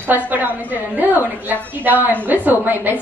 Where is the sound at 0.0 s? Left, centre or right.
Right.